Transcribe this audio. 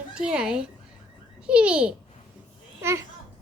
ที่ไหน ที่นี่ อ่ะ